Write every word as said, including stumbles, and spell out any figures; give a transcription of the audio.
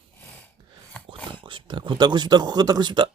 코 닦고 싶다. 코 닦고 싶다. 코 닦고 싶다.